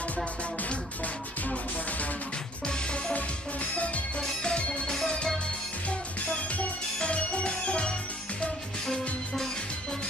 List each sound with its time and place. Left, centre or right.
0.2 s music: left
4.2 s music: centre
4.6 s music: left
4.8 s music: centre
5.9 s music: left
8.8 s music: centre